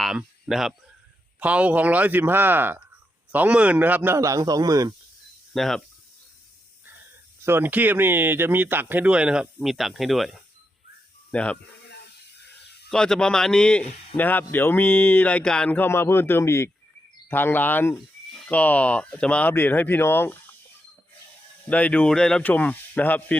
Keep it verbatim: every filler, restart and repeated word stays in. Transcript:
ามนะครับ เพลาของร้อยสิบห้า สองหมื่นนะครับ หน้าหลังสองหมื่น นะครับ ส่วนคีบนี่จะมีตักให้ด้วยนะครับ มีตักให้ด้วย นะครับ ก็จะประมาณนี้นะครับ เดี๋ยวมีรายการเข้ามาเพิ่มเติมอีก ทางร้านก็จะมาอัปเดตให้พี่น้อง ได้ดูได้รับชมนะครับพี่